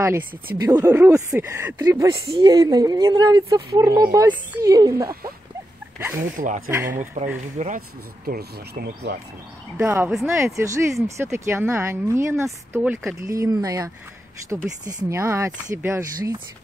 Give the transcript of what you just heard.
Эти белорусы, три бассейна, им не нравится форма бассейна. Если мы платим, но мы вправе выбирать тоже, за что мы платим. Да, вы знаете, жизнь все-таки она не настолько длинная, чтобы стеснять себя, жить.